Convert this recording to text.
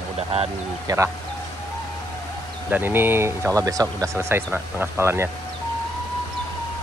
Mudah-mudahan cerah. Dan ini insya Allah besok udah selesai, sanak, pengaspalannya.